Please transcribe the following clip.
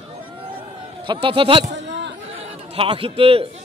That, that, that, that. Tha khit te.